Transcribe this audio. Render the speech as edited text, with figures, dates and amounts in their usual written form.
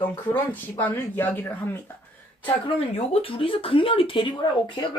그런 집안을 이야기를 합니다. 자, 그러면 요거 둘이서 극렬히 대립을 하고 개혁을